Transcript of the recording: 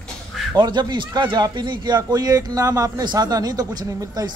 और जब इष्ट का जाप ही नहीं किया, कोई एक नाम आपने साधा नहीं तो कुछ नहीं मिलता।